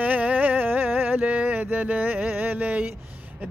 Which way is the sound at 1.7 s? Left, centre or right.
Right.